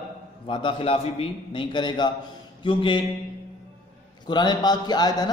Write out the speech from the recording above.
वादा खिलाफी भी नहीं करेगा, क्योंकि कुरान पाक की आयत है ना।